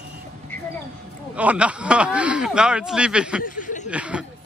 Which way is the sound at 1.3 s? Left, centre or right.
Centre.